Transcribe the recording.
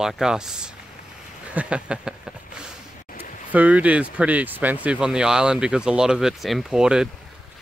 Like us. Food is pretty expensive on the island because a lot of it's imported.